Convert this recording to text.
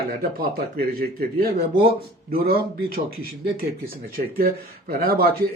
Yerlerde patlak verecektir diye ve bu durum birçok kişinin de tepkisini çekti. Fenerbahçe.